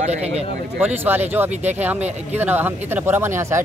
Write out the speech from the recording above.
देखेंगे पुलिस वाले जो अभी देखें हमें कितना हम इतना पुरअमन यहाँ से।